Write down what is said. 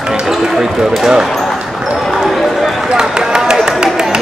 Can't get the free throw to go.